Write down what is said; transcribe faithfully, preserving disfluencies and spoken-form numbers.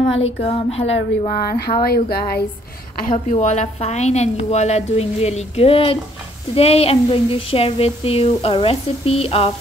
Alaikum. Hello everyone, how are you guys? I hope you all are fine and you all are doing really good. Today I'm going to share with you a recipe of